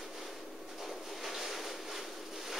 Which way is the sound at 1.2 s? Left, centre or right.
Centre.